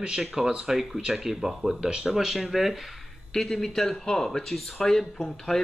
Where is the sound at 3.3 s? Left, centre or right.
Centre.